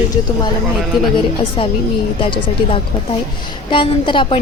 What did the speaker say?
जे तुम्हाला माहिती वगैरे असावी, मी त्याच्यासाठी दाखवत आहे. त्यानंतर आपण.